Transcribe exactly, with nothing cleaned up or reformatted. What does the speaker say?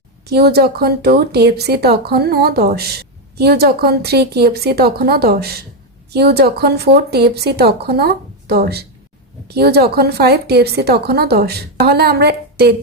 Q যখন two TFC তখনও দশ, কিউ যখন থ্রি কিউএফসি তখনও দশ, কিউ যখন ফোর টিএফসি তখনও দশ, কিউ যখন ফাইভ টিএফসি তখনও দশ। তাহলে আমরা।